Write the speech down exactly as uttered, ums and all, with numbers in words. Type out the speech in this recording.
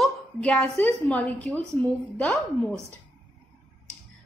Gases molecules move the most.